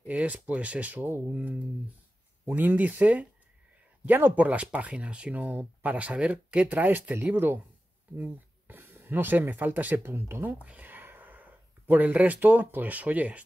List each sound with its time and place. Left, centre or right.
0.0 s speech: right
2.4 s speech: right
4.7 s speech: right
8.7 s speech: right
10.1 s speech: right
10.6 s a sound: right
11.9 s speech: right